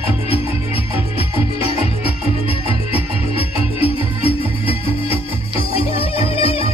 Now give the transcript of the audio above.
(no speech)